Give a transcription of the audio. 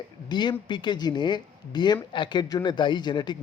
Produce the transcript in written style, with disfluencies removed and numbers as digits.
ডিএমপিকে জিনে DM1-এর জন্য দায়ী জেনেটিক।